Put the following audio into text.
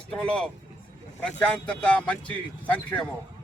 రాష్ట్రంలో ప్రశాంతత, మంచి సంక్షేమం.